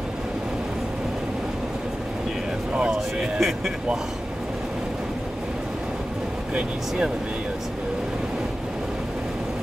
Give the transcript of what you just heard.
Yeah, that's what I like to see. Yeah. Wow. Good, you see on the videos too.